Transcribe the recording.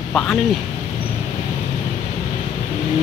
Apaan ini?